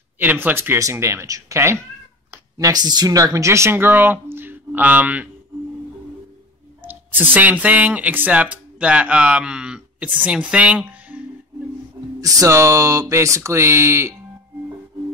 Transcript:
It inflicts piercing damage, okay? Next is Toon Dark Magician Girl. It's the same thing, except that it's the same thing. So basically,